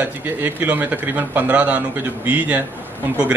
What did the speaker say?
इलायची के 1 किलो में तकरीबन 15 दानों के जो बीज हैं उनको।